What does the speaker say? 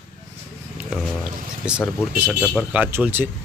আর pressure board, pressure ডাব্বার কাজ চলছে।